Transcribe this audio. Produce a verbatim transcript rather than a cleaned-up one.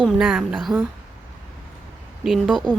อุ้มน้ำล่ะฮึ ดินบ่อุ้ม